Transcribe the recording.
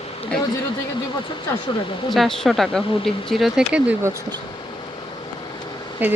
এটাও 0 থেকে 2 বছর 400 টাকা। 400 টাকা হুডি, 0 থেকে 2 বছর। এই যে।